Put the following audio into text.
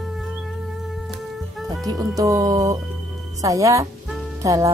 Jadi untuk saya dalam